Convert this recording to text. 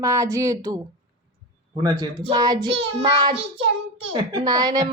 माझी आहे तू. कुणाची आहे तू? माझी. नाही नाही.